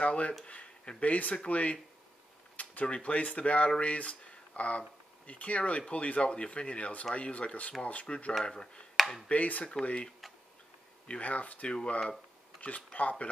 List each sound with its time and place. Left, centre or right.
0.0 s speech: left
8.9 s chop: centre
9.3 s speech: left
11.1 s speech: left